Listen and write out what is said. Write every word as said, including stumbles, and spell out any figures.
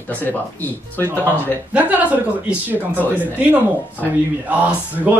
出せればいい、そういった感じで。だからそれこそいっしゅうかん経ってるっていうのもそういう意味で、ああすごい。